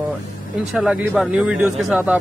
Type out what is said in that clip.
इंशाल्लाह अगली बार new videos के साथ।